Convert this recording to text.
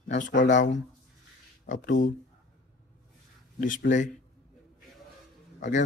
Now scroll down up to display. Again.